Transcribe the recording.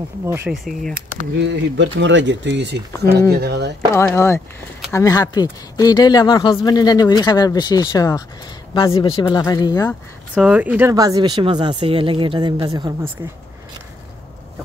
বস হয়েছে গিয়া। এবার তোমার রাজ্য তুই গেছি দেখা যায়। হয় হয়, আমি হ্যাপি। এইটা হইলে আমার হাজবেন্ডের নানি উনি খাবার বেশি শখ, বাজি বেশি বেলা পাইনি। সো এটার বাজি বেশি মজা আছে, এই লাগে এটা আমি বাজি করবো আজকে।